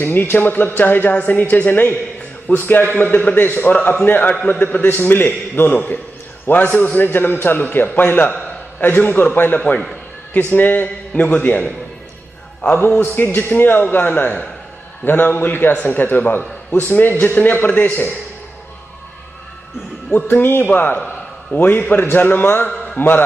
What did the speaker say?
नीचे मतलब चाहे जहां से नीचे से नहीं, उसके 8 मध्य प्रदेश और अपने 8 मध्य प्रदेश मिले दोनों के, वहां से उसने जन्म चालू किया। पहला एज्यूम करो, पहला पॉइंट किसने? निगोदिया ने। अब उसकी जितनी अवगाहना है घनांगुल के असंख्यात विभाग, उसमें जितने प्रदेश है उतनी बार वहीं पर जन्मा मरा।